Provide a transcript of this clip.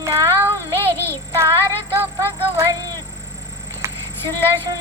नाव मेरी तार दो भगवन। सुंदर।